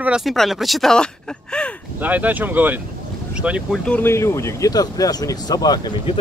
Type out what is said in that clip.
Первый раз неправильно прочитала. Да, это о чем говорит? Что они культурные люди. Где-то пляж у них с собаками, где-то.